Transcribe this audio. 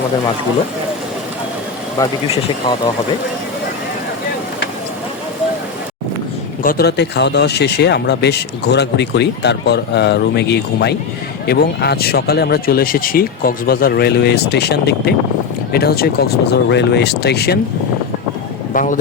আমাদের মাছগুলো। বারবিকিউ শেষে খাওয়া দাওয়া হবে। গতরাতে খাওয়া দাওয়া শেষে আমরা বেশ ঘোরাঘুরি করি, তারপর রুমে গিয়ে ঘুমাই এবং আজ সকালে আমরা চলে এসেছি কক্সবাজার রেলওয়ে স্টেশন দেখতে। এটা হচ্ছে কক্সবাজার রেলওয়ে স্টেশন। বাংলাদেশ।